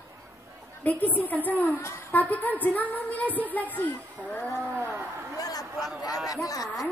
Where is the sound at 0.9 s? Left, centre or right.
Left.